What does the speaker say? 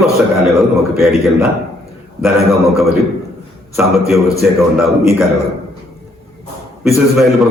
വർഷ കാലയളവ് നമുക്ക് പേടിക്കേണ്ട, ധനകമൊക്കെ വരും, സാമ്പത്തിക ഉയർച്ചയൊക്കെ ഉണ്ടാകും ഈ കാലയളവ്. ബിസിനസ് മേഖലയിൽ.